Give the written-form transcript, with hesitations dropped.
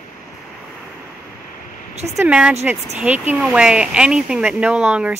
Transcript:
Just imagine it's taking away anything that no longer